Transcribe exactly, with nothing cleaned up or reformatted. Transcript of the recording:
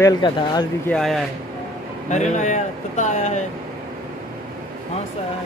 का था, आज देखिए आया है। हरिण आया, कुत्ता आया है, हंस आया है।